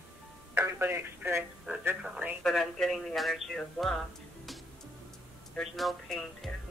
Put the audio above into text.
Everybody experiences it differently, but I'm getting the energy of love. There's no pain here.